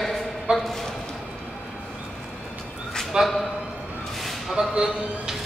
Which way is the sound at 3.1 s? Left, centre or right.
Centre.